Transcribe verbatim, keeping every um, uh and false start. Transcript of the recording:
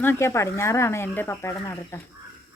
നോക്കിയാൽ പടിഞ്ഞാറാണ് എന്റെ പപ്പയുടെ നാട് കേട്ടോ.